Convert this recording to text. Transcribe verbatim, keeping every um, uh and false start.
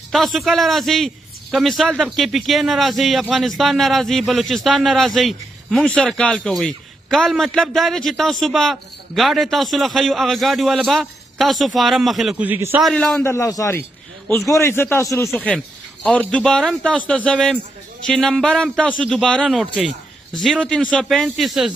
تاسو کله راځئ؟ که مثال د کې پی کې نه راځئ، افغانستان نه راځئ، بلوچستان نه راځئ، مونږ سره call کوئ. Call مطلب دا دی چې تاسو به ګاډی تاسو له ښیو، هغه ګاډي والا به تاسو فارم مخې له کوزیږي. ساری لاوند الله ساری. اوس ګورئ زه تاسو له څه ښیم، او دوباره هم تاسو ته زه وایم چې نمبر هم تاسو دوباره نوټ کړئ، زیرو تین سو پینتیس.